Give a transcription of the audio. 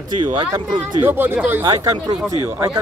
To you. I can prove to you. Nobody I can prove to you. I can.